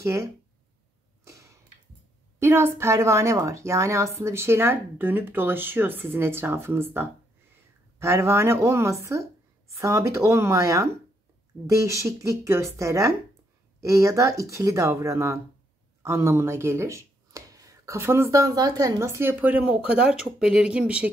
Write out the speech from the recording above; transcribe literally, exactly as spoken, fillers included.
Biraz pervane var. Yani aslında bir şeyler dönüp dolaşıyor sizin etrafınızda. Pervane olması sabit olmayan, değişiklik gösteren e, ya da ikili davranan anlamına gelir. Kafanızdan zaten nasıl yaparımı o kadar çok belirgin bir şekilde